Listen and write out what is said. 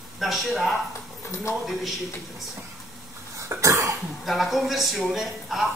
Nascerà una delle scelte interessanti. Dalla conversione a